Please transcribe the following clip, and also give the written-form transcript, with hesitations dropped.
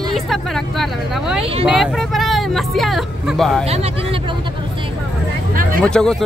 Lista para actuar, la verdad. Voy, me he preparado demasiado. Bye. Dama tiene una pregunta para usted. Mucho gusto.